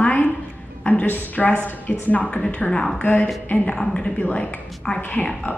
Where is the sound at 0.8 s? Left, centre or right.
Left.